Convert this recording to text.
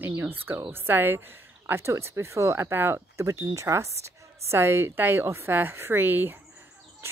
In your school. So I've talked before about the Woodland Trust. So they offer free